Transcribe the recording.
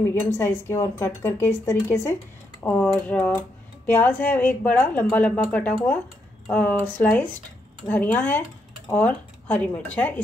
Medium size के और cut करके इस तरीके से। और प्याज है एक बड़ा लंबा लंबा कटा हुआ स्लाइस्ड, धनिया है और हरी मिर्च है।